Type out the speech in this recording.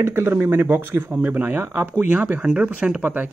Red colour में मैंने box के फॉर्म में बनाया। आपको यहाँ पे 100% पता है।